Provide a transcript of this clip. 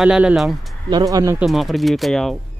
Alala lang, laruan lang to mga review, kaya